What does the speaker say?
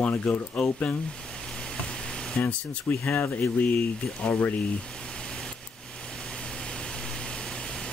Want to go to open, and since we have a league already.